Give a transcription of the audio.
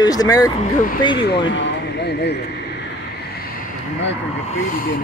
It was the American Graffiti one. No, it ain't either. American Graffiti didn't.